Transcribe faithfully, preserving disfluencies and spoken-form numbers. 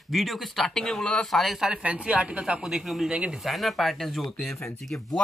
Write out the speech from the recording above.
Video के starting में बोला था सारे के सारे फैंसी आर्टिकल्स आपको देखने को मिल जाएंगे, डिजाइनर पैटर्न जो होते हैं फैंसी के वो।